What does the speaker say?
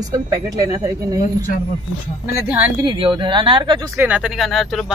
उसका भी पैकेट लेना था लेकिन नहीं, चार बार पूछा, मैंने ध्यान भी नहीं दिया उधर। अनार का जूस लेना था, नहीं अनार चलो।